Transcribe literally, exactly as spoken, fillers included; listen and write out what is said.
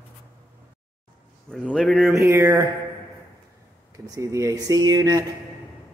We're in the living room here. You can see the A C unit.